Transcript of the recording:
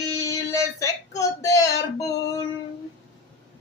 Chile seco de árbol.